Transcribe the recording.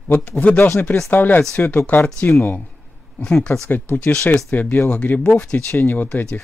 Вот вы должны представлять всю эту картину, как сказать, путешествия белых грибов в течение вот этих